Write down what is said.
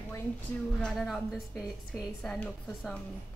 Going to run around the space and look for some